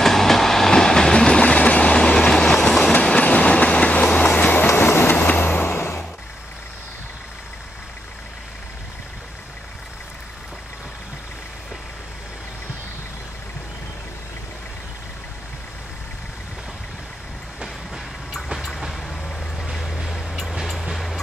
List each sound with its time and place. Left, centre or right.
0.0 s train: centre
1.4 s train: left
1.9 s train: left
4.7 s train: left
5.1 s vehicle: left
5.4 s vehicle: left
18.8 s vehicle: centre
20.8 s music: centre